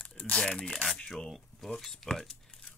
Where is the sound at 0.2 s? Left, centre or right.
Centre.